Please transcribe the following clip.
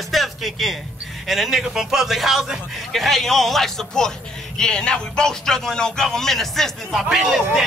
Steps kick in. And a nigga from public housing can have your own life support. Yeah, now we both struggling on government assistance. Our business dead.